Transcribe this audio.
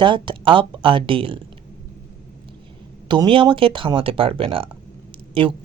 Start up a deal. তুমি আমাকে থামাতে পারবে না। ইউ.